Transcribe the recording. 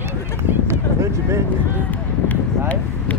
Hey?